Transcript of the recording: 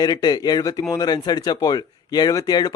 നേരിട്ട് 73 റൺസ് അടിച്ചപ്പോൾ 77.